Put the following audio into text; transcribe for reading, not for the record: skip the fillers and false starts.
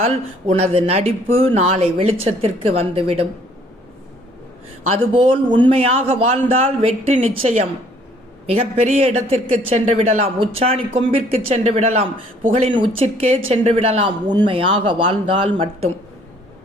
உனது நடிப்பு நாளை வெளிச்சத்திற்கு வந்துவிடும். அதுபோல் உண்மையாக வாழ்ந்தால் வெற்றி நிச்சயம். மிகப்பெரிய இடத்திற்கு சென்று விடலாம், உச்சாணி கொம்பிற்கு சென்று விடலாம், புகழின் உச்சிற்கே சென்று விடலாம், உண்மையாக வாழ்ந்தால் மட்டும்.